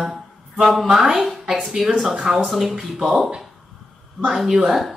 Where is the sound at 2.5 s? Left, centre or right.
Centre.